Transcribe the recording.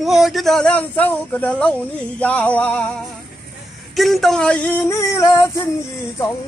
我给他两手，给他老你要啊，金东啊一你来心意中。